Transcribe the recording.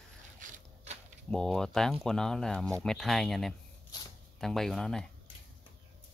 Bộ tán của nó là 1,2 m nha anh em. Tán bay của nó này.